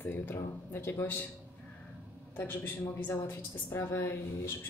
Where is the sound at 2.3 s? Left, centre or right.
Left.